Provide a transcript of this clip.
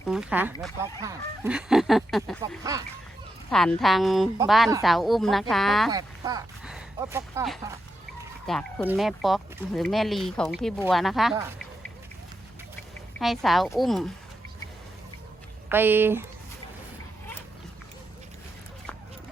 นะคะ แม่ป๊อกค่ะ ป๊อกค่ะ ผ่านทางบ้านสาวอุ้มนะคะ ป๊อกแปดค่ะโอ้ยป๊อกค่ะค่ะ จากคุณแม่ป๊อกหรือแม่ลีของพี่บัวนะคะ ค่ะ ให้สาวอุ้ม ไป